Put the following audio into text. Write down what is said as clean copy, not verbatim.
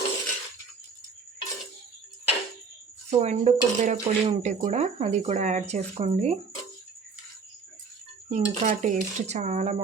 So ఎండు కొబ్బరి పొడి ఉంటే కూడా అది కూడా యాడ్ చేసుకోండి, ఇంకా టేస్ట్ చాలా.